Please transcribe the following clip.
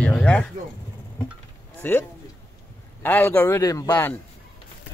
Yeah? See it? Algoriddim band.